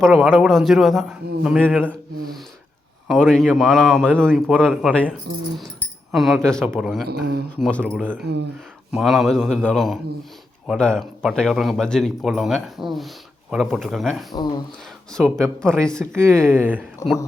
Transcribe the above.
அப்புறம் வடை கூட 5 ரூபா தான் நம்ம ஏரியாவில். அவரும் இங்கே மானாமதுரையில் வந்து இங்கே போடுறாரு வடையை. ஆனால் நல்லா டேஸ்ட்டாக போடுறாங்க, சும்மா சொல்லக்கூடாது. மானாமதுரை வந்திருந்தாலும் வடை பட்டை கிளப்புறாங்க. பஜ்ஜி இன்றைக்கி போடல, அவங்க வடை போட்டிருக்காங்க. ஸோ பெப்பர் ரைஸுக்கு முட்டை.